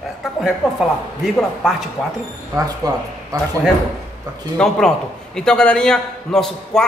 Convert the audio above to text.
Tá correto pra falar, vírgula, parte 4. Parte 4. Tá correto? Partiu. Então pronto. Então, galerinha, nosso